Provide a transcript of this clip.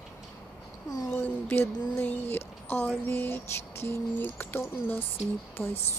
Мы бедные овечки, никто нас не пасет.